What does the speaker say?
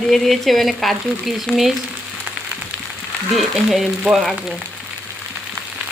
দিয়ে দিয়েছে মানে কাজু কিশমিশ।